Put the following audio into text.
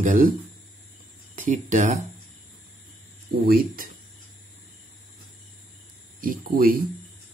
Angle theta with equi.